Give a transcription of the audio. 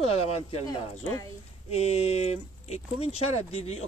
Da davanti al naso e cominciare a dirgli.